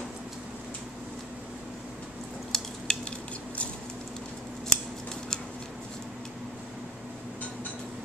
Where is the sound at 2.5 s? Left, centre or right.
Centre.